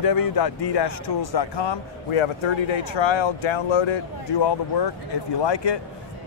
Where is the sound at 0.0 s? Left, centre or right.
Left.